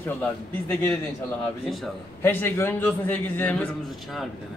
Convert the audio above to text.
Oldu abi. Biz de geliriz inşallah abicim. İnşallah. Her şey gönlünüzce olsun sevgili izleyicilerimiz. Müdürümüzü çağır bir tane.